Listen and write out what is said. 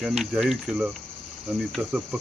ठिकाणी जाहीर केलं आणि तसं.